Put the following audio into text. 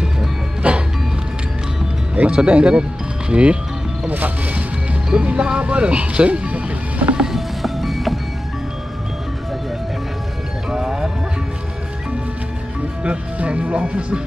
Maksudnya kan? Ih. Lu bilang apa lu? Sing. Udah, senglong.